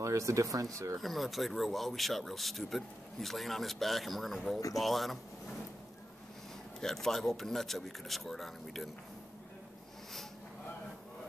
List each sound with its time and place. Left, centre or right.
0.0 s speech: right
1.0 s speech: centre
6.8 s speech: centre